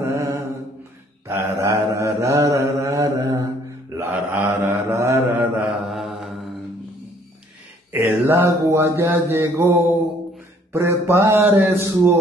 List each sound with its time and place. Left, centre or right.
0.1 s mantra: right
4.0 s mantra: right
4.6 s mantra: right
5.3 s mantra: right
5.9 s mantra: centre
7.9 s a sound: right
8.5 s a man's voice: right